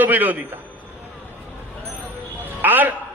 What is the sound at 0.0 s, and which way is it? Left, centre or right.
Speech, right.